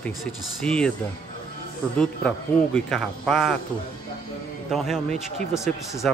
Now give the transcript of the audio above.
Inseticida, produto para pulga e carrapato. Então realmente o que você precisar.